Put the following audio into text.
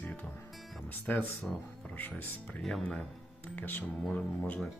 Світу, про мистецтво, про щось приємне, таке, що можна.